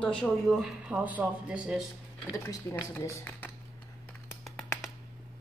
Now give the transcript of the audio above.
To show you how soft this is, the crispiness of this.